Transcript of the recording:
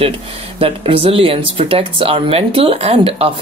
That resilience protects our mental and our